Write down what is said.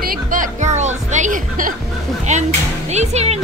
Big butt girls. And these here in